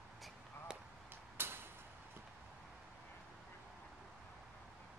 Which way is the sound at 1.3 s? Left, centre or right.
Right.